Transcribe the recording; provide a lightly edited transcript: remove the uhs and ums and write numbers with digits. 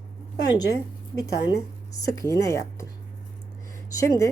Önce bir tane sık iğne yaptım. Şimdi.